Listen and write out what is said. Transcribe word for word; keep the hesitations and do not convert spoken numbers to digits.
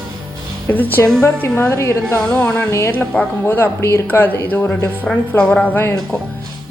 இது செம்பருத்தி மாதிரி இருந்தாலும் ஆனால் நேரில் பார்க்கும்போது அப்படி இருக்காது. இது ஒரு டிஃப்ரெண்ட் ஃப்ளவராக தான் இருக்கும்.